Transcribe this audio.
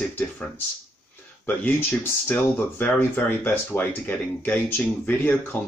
Difference. But YouTube's still the very, very best way to get engaging video content.